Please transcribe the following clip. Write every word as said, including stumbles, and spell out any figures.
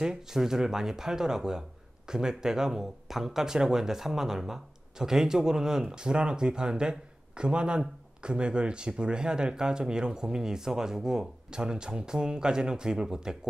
줄들을 많이 팔더라고요. 금액대가 뭐 반값이라고 했는데 삼만 얼마? 저 개인적으로는 줄 하나 구입하는데 그만한 금액을 지불을 해야 될까 좀 이런 고민이 있어가지고 저는 정품까지는 구입을 못했고.